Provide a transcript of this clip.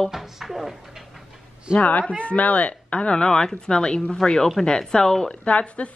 Yeah, I can smell it. I don't know. I could smell it even before you opened it. So that's the